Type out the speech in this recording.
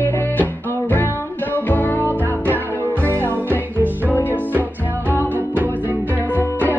Around the world, I've got a real thing to show you, so tell all the boys and girls.